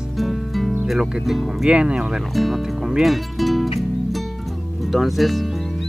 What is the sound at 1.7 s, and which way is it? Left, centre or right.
Speech, centre.